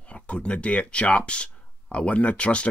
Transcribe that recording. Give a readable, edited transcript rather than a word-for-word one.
I couldna dae it, chaps. I wadna trust a